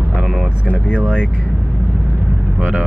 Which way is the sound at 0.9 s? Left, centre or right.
Right.